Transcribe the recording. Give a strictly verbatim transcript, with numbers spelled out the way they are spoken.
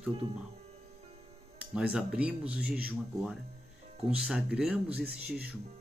Todo mal. Nós abrimos o jejum agora, consagramos esse jejum.